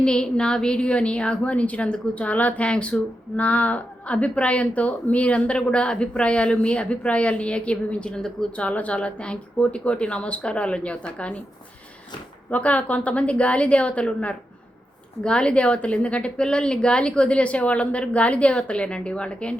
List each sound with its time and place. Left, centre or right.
0.0 s a woman's voice: centre
8.5 s a woman's voice: left
12.5 s a woman's voice: left